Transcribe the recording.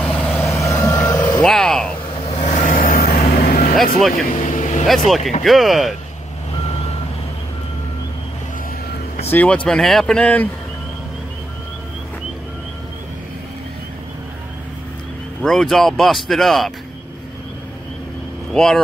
Wow. That's looking good. See what's been happening? Road's all busted up. Water